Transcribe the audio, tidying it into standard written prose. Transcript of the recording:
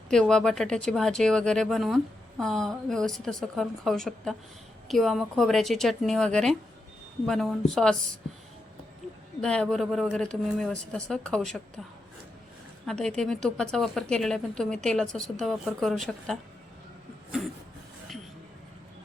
किंवा बटाट्याची भाजी वगैरे बनवून व्यवस्थित असं करून खाऊ शकता किंवा मग खोबऱ्याची चटणी वगैरे बनवून सॉस दह्याबरोबर वगैरे तुम्ही व्यवस्थित असं खाऊ शकता. आता इथे मी तुपाचा वापर केलेला आहे, पण तुम्ही तेलाचासुद्धा वापर करू शकता.